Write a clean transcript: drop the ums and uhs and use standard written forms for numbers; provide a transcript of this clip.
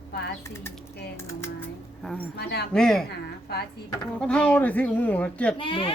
ฝาซีแกงหน่อไม้ มาดาม นี่ หาฝาซีเป็นคน ก็เท่าเลยที่มือว่าเจ็ด แน่